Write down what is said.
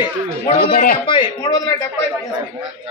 370, 370.